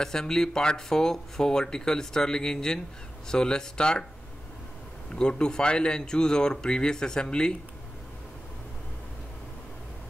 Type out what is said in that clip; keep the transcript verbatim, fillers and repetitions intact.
Assembly part four for vertical Stirling engine. So let's start. Go to file and choose our previous assembly.